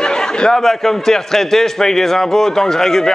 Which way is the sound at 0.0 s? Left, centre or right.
Centre.